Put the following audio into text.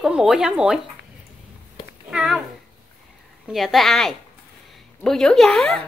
Của muội hả muội? Không. Giờ tới ai? Bự dữ vậy?